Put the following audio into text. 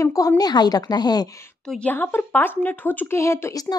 को हमने हाई रखना है। तो यहाँ पर 5 मिनट हो चुके हैं। तो इस